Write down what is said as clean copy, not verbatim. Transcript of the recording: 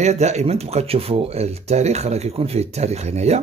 دائما تبقى تشوفوا التاريخ، راه كيكون فيه التاريخ هنايا.